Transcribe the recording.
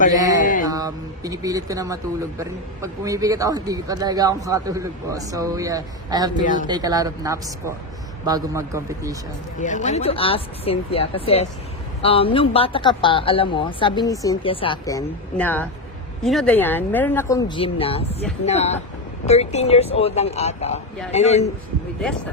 Yeah, pinipilit ko na matulog. Pero pag pumipikit ako, hindi pa talaga ako makatulog po. So yeah, I have to take a lot of naps po bago mag-competition. I wanted to ask Cynthia kasi nung bata ka pa, alam mo, sabi ni Cynthia sa akin na, Dianne, meron akong gymnast na 13 years old lang ata. And then, Modesta.